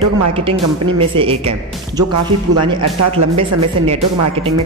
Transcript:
Network marketing company में से एक है, जो काफ़ी पुरानी अर्थात लंबे समय से नेटवर्क मार्केटिंग में।